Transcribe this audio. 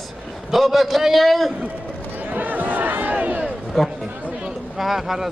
Do Betlejem?